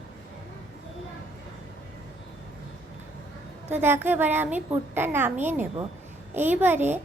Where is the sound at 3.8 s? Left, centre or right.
Centre.